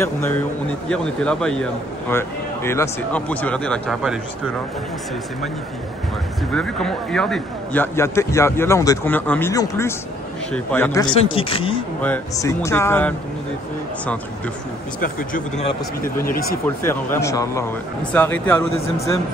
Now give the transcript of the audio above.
Hier, on était là-bas hier. Ouais. Et là, c'est impossible. Regardez, la Kaaba, elle est juste là. Franchement, c'est magnifique. Ouais. Si vous avez vu comment. Regardez, il y a là, on doit être combien? 1 million plus? Je sais pas. Il n'y a personne qui crie. Ouais. C'est tout le monde est calme, tout le monde est fait. C'est un truc de fou. J'espère que Dieu vous donnera la possibilité de venir ici. Il faut le faire, hein, vraiment. Inch'Allah, ouais. On s'est arrêté à l'eau de Zemzem.